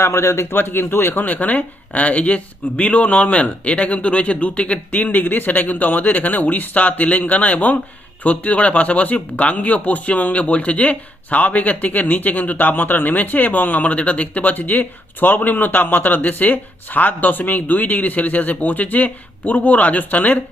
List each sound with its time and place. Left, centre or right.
0.0 s speech: left